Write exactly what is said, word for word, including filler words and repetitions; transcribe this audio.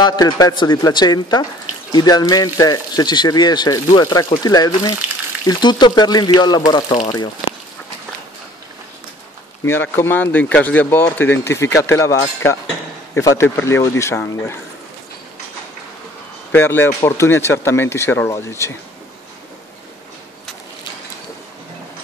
Il pezzo di placenta, idealmente se ci si riesce due o tre cotiledoni, il tutto per l'invio al laboratorio. Mi raccomando, in caso di aborto identificate la vacca e fate il prelievo di sangue per gli opportuni accertamenti sierologici.